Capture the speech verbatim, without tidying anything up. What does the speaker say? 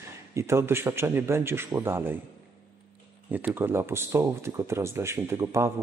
I to doświadczenie będzie szło dalej. Nie tylko dla apostołów, tylko teraz dla świętego Pawła.